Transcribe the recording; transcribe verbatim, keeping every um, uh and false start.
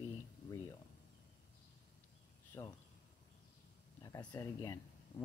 Be real. So, like I said again,